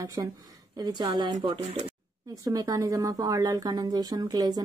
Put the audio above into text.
Reaction, ఇవి చాలా important. Next mechanism of aldol condensation, Claisen.